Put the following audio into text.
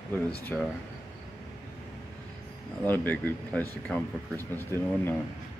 Look at this chair. That'd be a good place to come for Christmas dinner, wouldn't it?